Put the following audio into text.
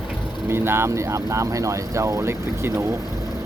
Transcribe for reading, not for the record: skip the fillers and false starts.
มีน้ำนี่อาบน้ำให้หน่อยเจ้าเล็กพริกขี้หนู